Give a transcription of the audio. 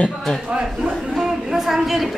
Ой, мы на самом деле.